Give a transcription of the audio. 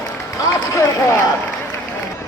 আজকের খেলা।